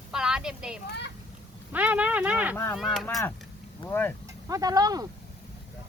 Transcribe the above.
ปลาร้าเด็ม มามามา มามามาโอ้ย มาตะลง